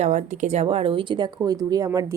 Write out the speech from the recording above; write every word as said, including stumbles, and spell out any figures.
যাওয়ার দিকে যাব। আর ওই যে দেখো ওই দূরে আমার।